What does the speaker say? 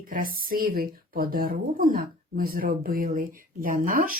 Красивий подарунок ми зробили для нашого.